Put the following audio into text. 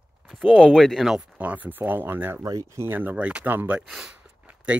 forward, and I'll often fall on that right hand, the right thumb, but they